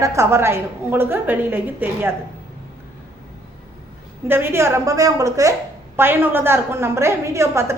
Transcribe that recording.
Cover ஆயிரும், உங்களுக்கு வெளியிலேயும் தெரியாது. இந்த வீடியோ ரொம்பவே உங்களுக்கு பயனுள்ளதாக இருக்கும்னு நம்புகிறேன். வீடியோ பார்த்துட்டு.